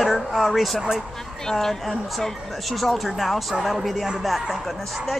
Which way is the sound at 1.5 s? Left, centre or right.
Centre.